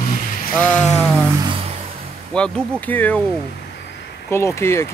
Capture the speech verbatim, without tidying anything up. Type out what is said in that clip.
Ah, o adubo que eu coloquei aqui.